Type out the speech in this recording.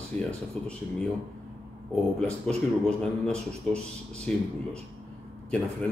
Σε αυτό το σημείο ο πλαστικός χειρουργός να είναι ένας σωστός σύμβουλος και να φρενάρει.